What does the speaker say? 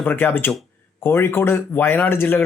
പ്രഖ്യാപിച്ചു. കോഴിക്കോട്, വയനാട് ജില്ലകളിൽ.